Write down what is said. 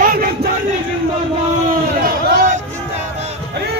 जिंदाबाद।